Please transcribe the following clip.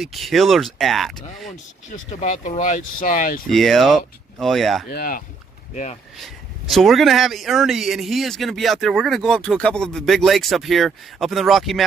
Killers at. That one's just about the right size. Yep. Oh, yeah. Yeah. Yeah. So we're going to have Ernie, and he is going to be out there. We're going to go up to a couple of the big lakes up here, up in the Rocky Mountains.